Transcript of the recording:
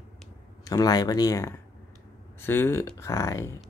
กำไรปะเนี่ย ซื้อขาย